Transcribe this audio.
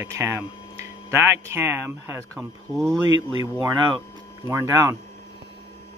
Cam. That cam has completely worn out, worn down.